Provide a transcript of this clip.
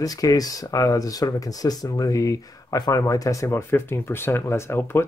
In this case, there's sort of a consistently, I find in my testing about 15% less output.